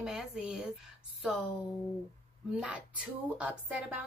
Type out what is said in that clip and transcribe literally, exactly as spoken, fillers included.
As is. So I'm not too upset about.